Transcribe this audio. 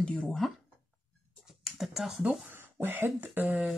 نديروها تتاخذوا واحد.